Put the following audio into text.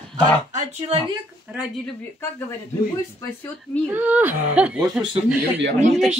Да. А человек ради любви, как говорят, любовь спасет мир. Любовь спасет мир, верно. Они.